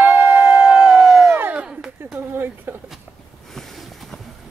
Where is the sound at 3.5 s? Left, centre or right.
Centre.